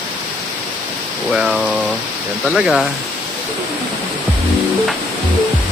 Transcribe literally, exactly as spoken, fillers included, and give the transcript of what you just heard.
Well, yan talaga.